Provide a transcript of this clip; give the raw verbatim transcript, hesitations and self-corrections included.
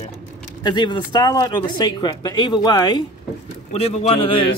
It's either the Starlight or the Secret, but either way, whatever one it is.